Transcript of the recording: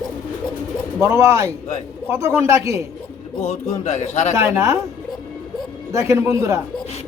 বড় ভাই, ভাই। কতক্ষণ ডাকে? বহুতক্ষণ ডাকে, সারা। তাই না? দেখেন বন্ধুরা।